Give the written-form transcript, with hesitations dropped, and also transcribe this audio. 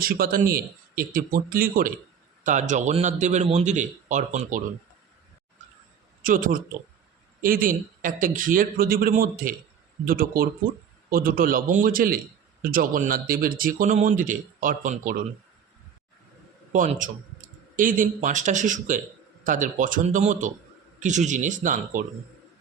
পাতা নিয়ে একটি পুঁটলি করে তা জগন্নাথ দেবের মন্দিরে অর্পণ করুন। চতুর্থ, এই দিন একটা ঘিয়ের প্রদীপের মধ্যে দুটো কর্পূর ও দুটো লবঙ্গ জেলে জগন্নাথ দেবের যে কোনো মন্দিরে অর্পণ করুন। পঞ্চম, এই দিন 5টা শিশুকে তাদের পছন্দ মতো কিছু জিনিস দান করুন।